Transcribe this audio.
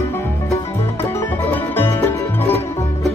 (no speech)